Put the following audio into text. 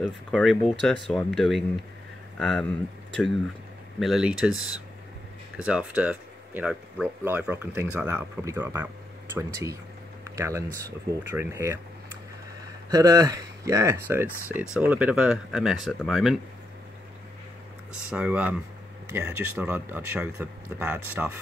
Of aquarium water, so I'm doing 2 milliliters, because after, you know, live rock and things like that, I've probably got about 20 gallons of water in here. But yeah, so it's all a bit of a mess at the moment. So yeah, just thought I'd show the bad stuff.